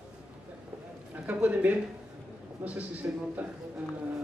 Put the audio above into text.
Acá pueden ver, no sé si se nota.